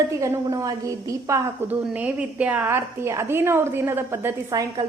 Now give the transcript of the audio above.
ಪದ್ಧತಿಗೆ ಅನುಗುಣವಾಗಿ ದೀಪ ಹಾಕುದು, ನೈವೇದ್ಯ, ಆರತಿ, ಅದೇನೋ ಅವ್ರ ದಿನದ ಪದ್ಧತಿ. ಸಾಯಂಕಾಲ.